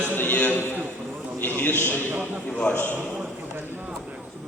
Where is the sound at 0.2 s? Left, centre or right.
Left.